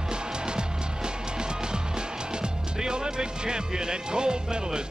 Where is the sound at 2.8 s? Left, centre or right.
Right.